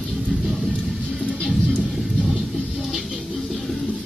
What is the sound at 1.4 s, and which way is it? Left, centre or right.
Music, centre.